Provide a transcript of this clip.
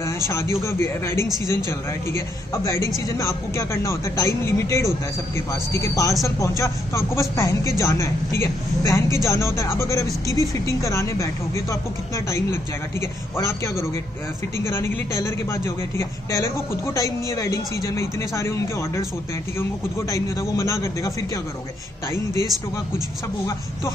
शादियों का wedding season चल रहा है, ठीक है। अब वेडिंग सीजन में आपको क्या करना होता है, टाइम लिमिटेड होता है सबके पास, ठीक है। पार्सल पहुंचा तो आपको बस पहन के जाना है, ठीक है, पहन के जाना होता है। अब अगर आप इसकी भी फिटिंग कराने बैठोगे तो आपको कितना टाइम लग जाएगा, ठीक है। और आप क्या करोगे, फिटिंग कराने के लिए टेलर के पास जाओगे, ठीक है। टेलर को खुद को टाइम नहीं है, वेडिंग सीजन में इतने सारे उनके ऑर्डर्स होते हैं, ठीक है, उनको खुद को टाइम नहीं होता, वो मना कर देगा, फिर क्या करोगे, टाइम वेस्ट होगा, कुछ सब होगा। तो।